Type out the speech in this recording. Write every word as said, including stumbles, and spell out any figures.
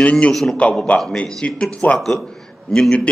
Dinañ ñëw suñu kaw bu baax, mais si toutefois que ñun ñu.